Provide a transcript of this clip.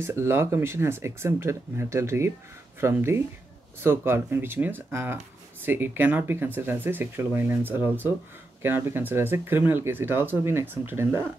Law Commission has exempted marital rape from the so-called, which means say it cannot be considered as a sexual violence or also cannot be considered as a criminal case. It also been exempted in the